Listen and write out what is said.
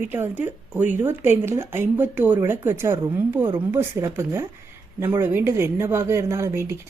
வீட்டில் வந்துட்டு ஒரு 25லேருந்து 51 விளக்கு வச்சா ரொம்ப ரொம்ப சிறப்புங்க. நம்மளோட வேண்டுதல் என்னவாக இருந்தாலும் வேண்டிக்கிட்டு.